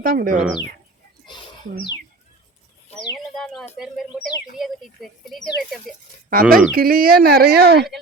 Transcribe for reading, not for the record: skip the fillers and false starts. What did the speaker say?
தான் அப்படி வரும். அதான் கிளியே நிறைய.